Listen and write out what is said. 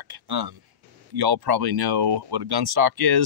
Y'all probably know what a gunstock is.